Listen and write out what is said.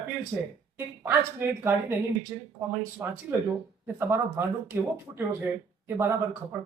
Appeal છે, એક 5 minute કાઢીને એની નીચેની કોમેન્ટ્સ વાંચી લેજો કે તમારો ભાંડો કેવો ફૂટ્યો છે એ બરાબર ખબર.